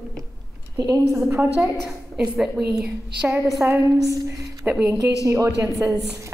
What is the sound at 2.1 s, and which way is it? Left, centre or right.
Speech, centre.